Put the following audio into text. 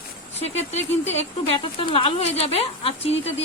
সেক্ষেত্রে কিন্তু একটু ব্যাটারটা লাল হয়ে যাবে। আর চিনিটা দিয়ে।